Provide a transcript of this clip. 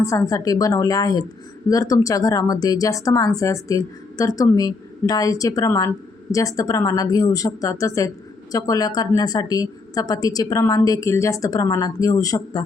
माणसांसाठी बनवल्या आहेत. जर तुमच्या घरामध्ये जास्त माणसे असतील तर तुम्ही डाळीचे प्रमाण जास्त प्रमाणात घेऊ शकता. तसेच चकोल्या करण्यासाठी चपातीचे प्रमाण देखील जास्त प्रमाणात घेऊ शकता.